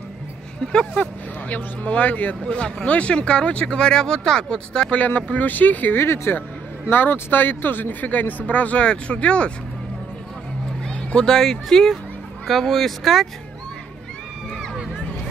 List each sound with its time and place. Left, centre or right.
0.6 s speech: centre
1.5 s speech: left
4.9 s speech: left
5.9 s speech: left
6.9 s speech: left
10.9 s a sound: left
11.3 s speech: centre